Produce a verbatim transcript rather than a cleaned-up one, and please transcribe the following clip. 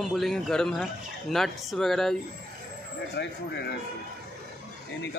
हम बोलेंगे गर्म है। नट्स वगैरह। ड्राई फ्रूट है, ड्राई फ्रूट ये निकाल।